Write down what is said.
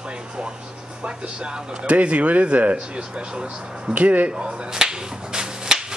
Daisy, what is that? Get it.